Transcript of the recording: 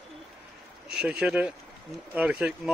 Şekeri erkek.